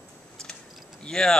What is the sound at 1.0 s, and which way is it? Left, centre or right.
Speech, centre.